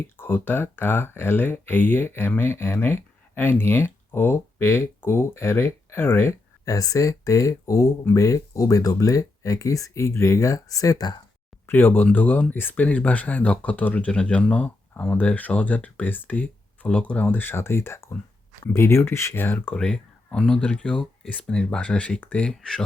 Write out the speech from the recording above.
J, K, L, M, N, N, O, P, Q, R, S, T, U, V, W, X, Y, Z. প্রিয় বন্ধুগণ, Spanish ভাষায় দক্ষতা অর্জনের জন্য আমাদের সহযাত্রী পেজটি ফলো করে আমাদের সাথেই থাকুন। ভিডিওটি শেয়ার করে অন্যদেরকেও স্প্যানিশ ভাষা শিখতে।